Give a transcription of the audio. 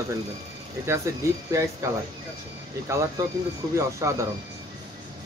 ফেলবেন। এটা আছে ডিপ পেঁয়াজ কালার, এই কালারটাও কিন্তু খুবই অসাধারণ।